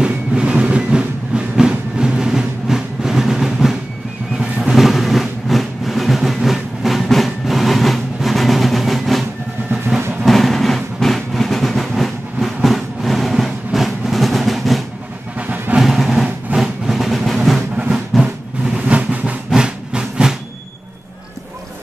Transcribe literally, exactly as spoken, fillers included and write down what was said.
(no speech)